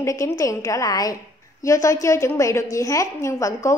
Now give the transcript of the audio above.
Để kiếm tiền trở lại. Dù tôi chưa chuẩn bị được gì hết nhưng vẫn cố.